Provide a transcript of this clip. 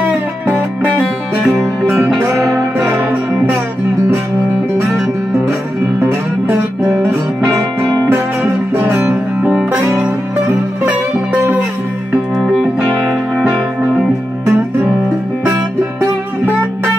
(no speech)